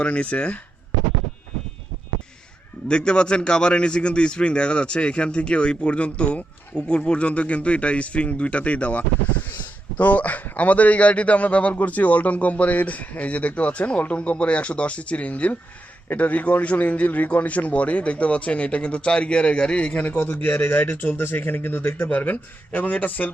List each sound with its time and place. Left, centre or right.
0.0 s a man's voice: left
2.9 s a man's voice: centre; by 23.3 s left